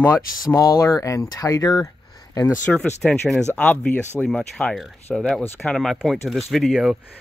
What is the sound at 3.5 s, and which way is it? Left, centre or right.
Speech, centre.